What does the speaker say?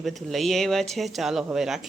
બધું લઈ આવ્યા છે. ચાલો હવે રાખી.